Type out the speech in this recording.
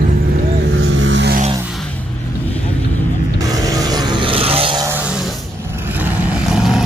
(no speech)